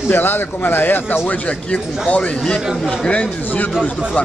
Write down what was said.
Pelada como ela é, tá hoje aqui com o Paulo Henrique, um dos grandes ídolos do Flamengo.